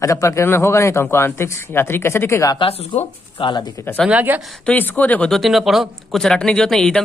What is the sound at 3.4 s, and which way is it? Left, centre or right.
Speech, left.